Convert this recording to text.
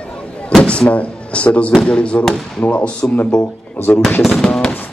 Jak jsme se dozvěděli, vzoru 08 nebo vzoru 16.